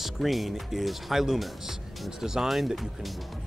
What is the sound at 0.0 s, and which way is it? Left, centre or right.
Speech, centre.